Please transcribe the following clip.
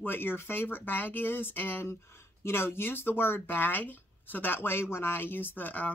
what your favorite bag is, and, you know, use the word bag. So that way when I use the